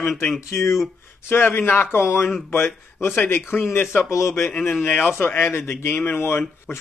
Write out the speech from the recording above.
ThinQ. Still have your knock on, but it looks like they cleaned this up a little bit, and then they also added the gaming one, which